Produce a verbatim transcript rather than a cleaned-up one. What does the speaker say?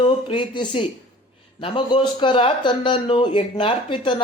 ಪ್ರೀತಿಸಿ ನಮಗೋಸ್ಕರ ತನ್ನನ್ನು ಯಜ್ಞಾರ್ಪಿತನ.